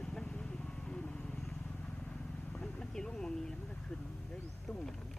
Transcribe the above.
มันสิลงหม่องนี้แล้วมันก็ขึ้นเลย ตุ้ม